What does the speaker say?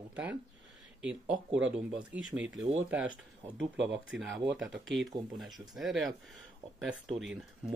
Után, én akkor adom be az ismétlő oltást a dupla vakcinával, tehát a két komponensű szerrel, a Pestorin.